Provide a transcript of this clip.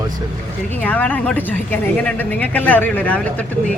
ശരിക്കും ഞാൻ വേണം അങ്ങോട്ട് ചോദിക്കാൻ എങ്ങനെയുണ്ട്, നിങ്ങൾക്കല്ലേ അറിയുള്ളൂ. രാവിലെ തൊട്ട്.